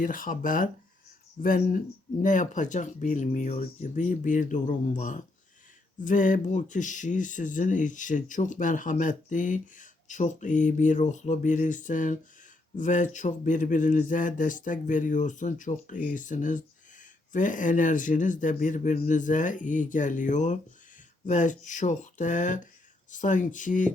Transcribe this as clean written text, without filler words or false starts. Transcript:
Bir haber ve ne yapacak bilmiyor gibi bir durum var. Ve bu kişi sizin için çok merhametli, çok iyi bir ruhlu birisi ve çok birbirinize destek veriyorsun, çok iyisiniz ve enerjiniz de birbirinize iyi geliyor ve çok da sanki.